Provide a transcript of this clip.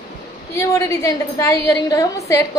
ଇଏ ଗୋଟେ ଡିଜାଇନ୍ ଦେଖନ୍ତୁ, ଆ ଇୟରିଂ ରହିବ। ମୁଁ ସେଟ୍।